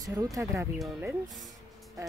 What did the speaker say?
Ruta graveolens.